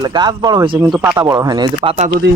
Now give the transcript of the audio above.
গাছ বড় হয়েছে কিন্তু পাতা বড় হয়নি। এই যে পাতা যদি